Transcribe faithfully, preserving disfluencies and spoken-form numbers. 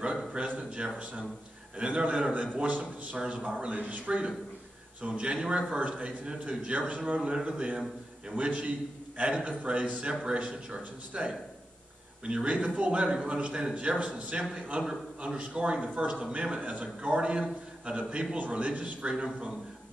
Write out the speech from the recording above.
Wrote to President Jefferson, and in their letter they voiced some concerns about religious freedom. So on January first, eighteen oh two, Jefferson wrote a letter to them in which he added the phrase separation of church and state. When you read the full letter, you'll understand that Jefferson simply under, underscoring the First Amendment as a guardian of the people's religious freedom from